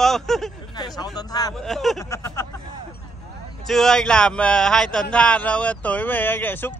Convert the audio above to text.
Ngày 6 tấn than. Chưa anh làm 2 tấn than đâu, tối về anh lại xúc.